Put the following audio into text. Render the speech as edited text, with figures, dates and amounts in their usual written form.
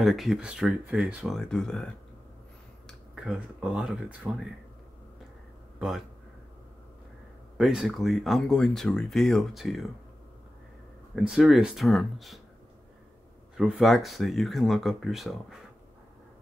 To keep a straight face while I do that, because a lot of it's funny. But basically, I'm going to reveal to you, in serious terms, through facts that you can look up yourself,